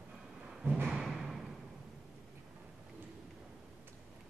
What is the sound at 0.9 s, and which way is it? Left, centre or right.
Music, centre.